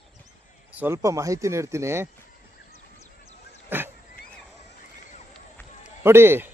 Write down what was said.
ಸ್ವಲ್ಪ ಮಾಹಿತಿ ನೀಡ್ತೀನಿ ನೋಡಿ.